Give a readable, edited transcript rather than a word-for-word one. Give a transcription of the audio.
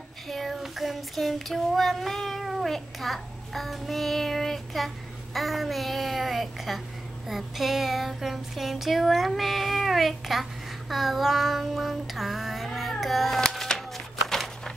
Pilgrims came to America, America, America. The Pilgrims came to America a long, long time ago.